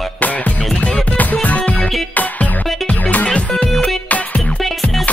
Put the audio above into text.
Work is.